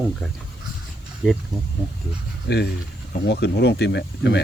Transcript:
งกัน 7667 เออเอาหัวขึ้นหัวลงตีแม่เจ้าแม่